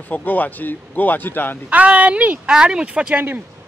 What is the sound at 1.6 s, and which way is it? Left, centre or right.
Speech, right.